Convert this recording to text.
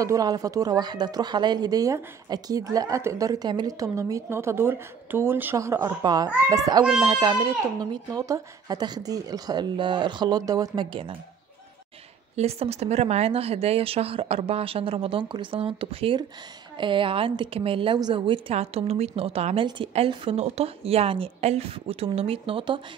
دول على فاتورة واحدة تروح عليا الهدية؟ أكيد لأ، تقدري تعملي ال 800 نقطة دول طول شهر 4، بس أول ما هتعملي ال 800 نقطة هتاخدي الخلاط دوت مجانا. لسه مستمرة معانا هدايا شهر 4 عشان رمضان، كل سنة وأنتم بخير. عندك كمان لو زودتي على 800 نقطة عملتي 1000 نقطة، يعني 1800 نقطة.